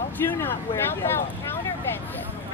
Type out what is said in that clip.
Do not wear yellow. Counter bend it.